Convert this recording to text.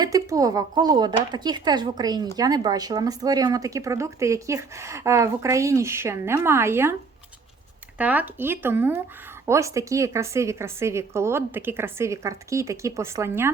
Нетипова колода, таких теж в Україні я не бачила. Ми створюємо такі продукти, яких в Україні ще немає. Так, і тому ось такі красиві-красиві колоди, такі красиві картки, такі послання.